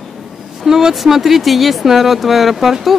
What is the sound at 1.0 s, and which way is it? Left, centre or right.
Speech, centre.